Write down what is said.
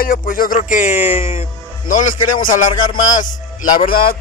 Pues yo creo que no les queremos alargar más, la verdad.